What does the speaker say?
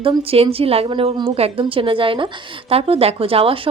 চেঞ্জই লাগে, মানে ওর মুখ একদম চেনা যায় না। তারপর দেখো যাওয়ার সময়।